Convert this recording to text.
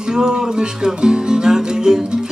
Зернышком на дне.